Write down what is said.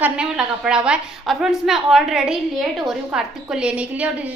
करने में लगा पड़ा हुआ है। और फ्रेंड्स मैं ऑलरेडी लेट हो रही हूँ कार्तिक को लेने के लिए, और।